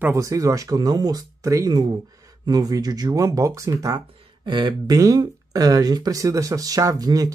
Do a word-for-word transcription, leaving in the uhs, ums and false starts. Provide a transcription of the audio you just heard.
Pra vocês, eu acho que eu não mostrei no, no vídeo de unboxing, tá? É bem... É, a gente precisa dessa chavinha aqui.